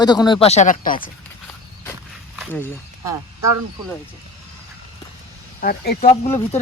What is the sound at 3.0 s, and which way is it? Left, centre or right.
Speech, centre.